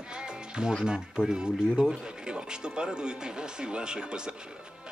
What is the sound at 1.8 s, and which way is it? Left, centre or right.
Music, centre.